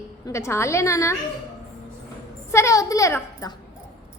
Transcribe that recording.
ఇంకా చాలే నాన్న. సరే వద్దులేరా, దా.